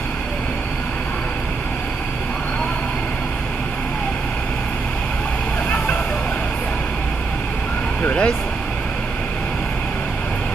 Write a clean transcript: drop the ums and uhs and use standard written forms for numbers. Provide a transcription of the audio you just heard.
Here it is.